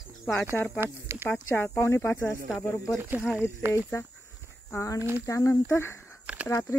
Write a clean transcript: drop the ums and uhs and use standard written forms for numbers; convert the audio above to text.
4, 5, 5, 4, 4:45 वाजता बरोबर चहा यायचा. आणि त्यानंतर रात्री.